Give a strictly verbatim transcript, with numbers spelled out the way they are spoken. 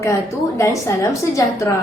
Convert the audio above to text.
Wabarakatuh dan salam sejahtera.